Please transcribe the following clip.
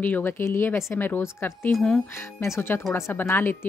योगा के लिए। वैसे मैं रोज़ करती हूँ, मैं सोचा थोड़ा सा बना लेती।